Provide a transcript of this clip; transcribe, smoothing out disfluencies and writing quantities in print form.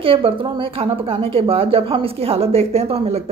के बर्तनों में खाना पकाने के बाद जब हम इसकी हालत देखते हैं तो हमें लगता है।